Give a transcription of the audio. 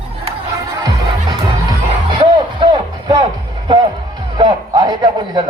Stop, stop, stop, stop, stop. आहे त्या पोझिशनला.